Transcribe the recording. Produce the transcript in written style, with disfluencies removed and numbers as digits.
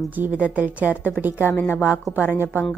ജീവിതത്തിൽ ചേർത്ത് പിടിക്കാമെന്ന വാക്കു പറഞ്ഞ.